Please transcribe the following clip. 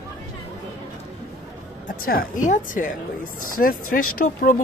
আচ্ছা, এই আছে ওই শ্রেষ্ঠ।